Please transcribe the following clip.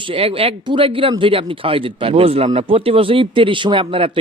এক পুরা গ্রাম ধরে আপনি খাওয়াই দিতে পারবেন। বুঝলাম না, প্রতি বছর ইফতারির সময় আপনার এত।